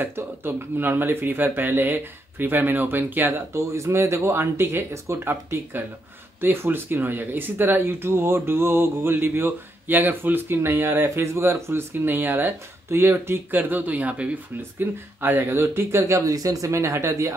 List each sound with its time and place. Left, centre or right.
0.0 s speech: right
3.5 s speech: right
11.1 s speech: right
14.8 s speech: right